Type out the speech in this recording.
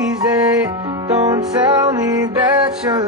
Don't tell me that you're.